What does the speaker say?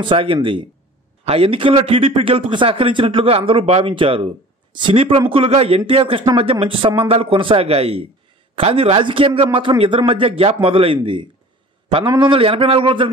సాగింది. ఆ ఎన్నికల్లో టీడీపీ గెలుపుకు సహకరించినట్లుగా అందరూ భావించారు. సినీ ప్రముఖులుగా ఎన్టీఆర్ కృష్ణ మధ్య మంచి సంబంధాలు కొనసాగాయి. కానీ రాజకీయంగా మాత్రం ఇద్దరి మధ్య గ్యాప్ మొదలైంది. 1984లో జరిగిన